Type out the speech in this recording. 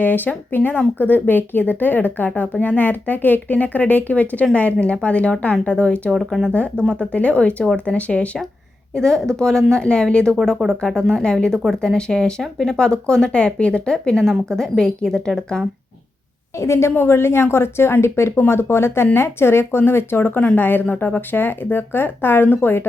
ശേഷം പിന്നെ നമുക്കിത് ബേക്ക് ചെയ്തിട്ട് എടുക്കാം കേട്ടോ. അപ്പോൾ ഞാൻ നേരത്തെ കേക്ക് ടിന്നൊക്കെ റെഡിയാക്കി വെച്ചിട്ടുണ്ടായിരുന്നില്ല. അപ്പോൾ അതിലോട്ടാണ് കേട്ടോ ഇത് ഒഴിച്ച് കൊടുക്കുന്നത്. ഇത് മൊത്തത്തിൽ ഒഴിച്ച് കൊടുത്തതിന് ശേഷം ഇതുപോലെ ഒന്ന് ലെവൽ ചെയ്ത് കൂടെ കൊടുക്കാം കേട്ടോ. ഒന്ന് ലെവൽ ചെയ്ത് കൊടുത്തതിന് ശേഷം പിന്നെ പതുക്കെ ഒന്ന് ടാപ്പ് ചെയ്തിട്ട് പിന്നെ നമുക്കിത് ബേക്ക് ചെയ്തിട്ട് എടുക്കാം. ഇതിന്റെ മുകളിൽ ഞാൻ കുറച്ച് അണ്ടിപ്പരിപ്പും അതുപോലെ തന്നെ ചെറിയൊക്കെ ഒന്ന് വെച്ച് കൊടുക്കണുണ്ടായിരുന്നു കേട്ടോ. പക്ഷേ ഇതൊക്കെ താഴ്ന്നു പോയിട്ട്.